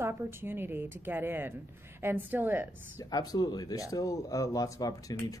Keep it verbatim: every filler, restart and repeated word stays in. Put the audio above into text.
Opportunity to get in, and still is. Yeah, absolutely. There's Yeah. still uh, lots of opportunity.